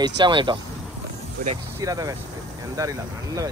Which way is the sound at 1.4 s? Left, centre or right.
Right.